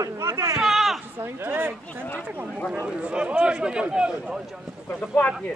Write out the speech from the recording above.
Czasami to ten to i tak mam mokre. Dokładnie.